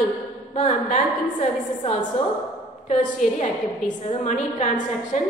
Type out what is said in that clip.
Banking services also tertiary activities. அதாவது மணி transaction.